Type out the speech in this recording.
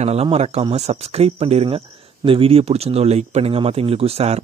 சேனலை மறக்காமல் சப்ஸ்கிரைப் பண்ணிடுங்க. இந்த வீடியோ பிடிச்சிருந்தோ லைக் பண்ணுங்கள், மற்றவங்களுக்கும் ஷேர்.